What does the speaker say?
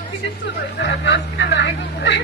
के कस्तो भएछ? हामी हस्पिटल आएको।